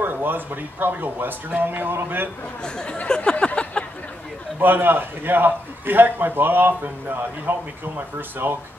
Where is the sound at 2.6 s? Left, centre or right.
Centre.